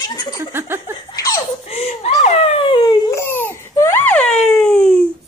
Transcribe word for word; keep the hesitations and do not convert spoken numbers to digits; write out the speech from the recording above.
Hey! Hey!